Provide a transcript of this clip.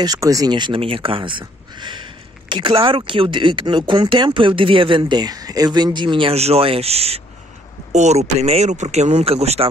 Coisinhas na minha casa. Que claro que eu, com o tempo eu devia vender. Eu vendi minhas joias, ouro primeiro, porque eu nunca gostava.